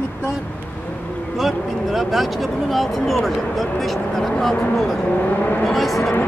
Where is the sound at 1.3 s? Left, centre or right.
Centre.